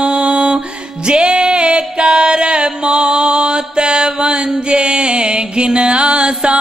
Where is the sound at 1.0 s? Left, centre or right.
Right.